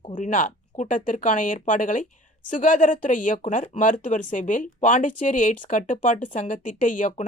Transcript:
கூறினார். கூட்டத்திற்கான ஏற்பாடுகளை சுகாதாரத்துறை இயக்குநர் மருத்துவர் செபேல், பாண்டிச்சேரி எய்ட்ஸ் கட்டுப்பாட்டு சங்க திட்ட இயக்குநர்.